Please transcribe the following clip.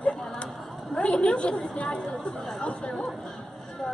Just snatched it. She's like,